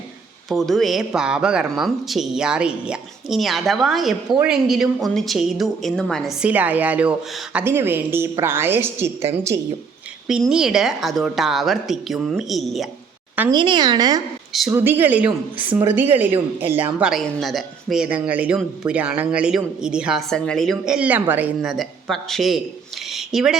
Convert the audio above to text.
പൊതുവെ പാപകർമ്മം ചെയ്യാറില്ല. ഇനി അഥവാ എപ്പോഴെങ്കിലും ഒന്ന് ചെയ്തു എന്ന് മനസ്സിലായാലോ അതിനുവേണ്ടി പ്രായശ്ചിത്തം ചെയ്യും. പിന്നീട് അതോട്ട് ആവർത്തിക്കും ഇല്ല. അങ്ങനെയാണ് ശ്രുതികളിലും സ്മൃതികളിലും എല്ലാം പറയുന്നത്, വേദങ്ങളിലും പുരാണങ്ങളിലും ഇതിഹാസങ്ങളിലും എല്ലാം പറയുന്നത്. പക്ഷേ ഇവിടെ